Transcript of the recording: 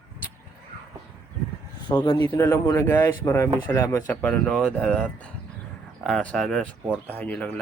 So, hanggang dito na lang muna, guys. Maraming salamat sa panonood at sana suportahan nyo lang.